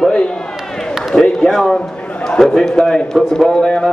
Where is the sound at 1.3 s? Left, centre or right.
Centre.